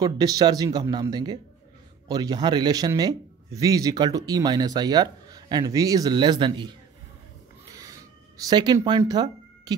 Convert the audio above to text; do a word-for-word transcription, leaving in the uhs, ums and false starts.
को डिस्चार्जिंग का हम नाम देंगे और यहाँ रिलेशन में V is equal to E minus I R and V is less than E। Second point था। कि।